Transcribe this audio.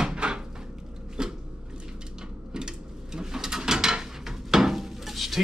It's